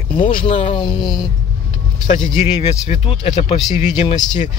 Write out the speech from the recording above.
Можно, кстати, деревья цветут, это, по всей видимости,